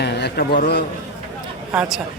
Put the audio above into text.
হ্যাঁ, একটা বড়। আচ্ছা।